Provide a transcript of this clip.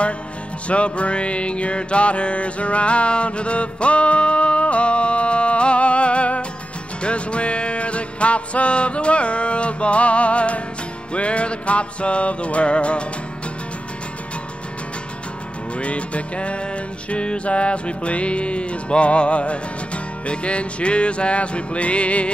So bring your daughters around to the fort, 'cause we're the cops of the world, boys. We're the cops of the world. We pick and choose as we please, boys. Pick and choose as we please.